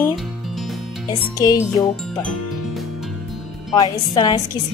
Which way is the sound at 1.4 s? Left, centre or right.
Centre.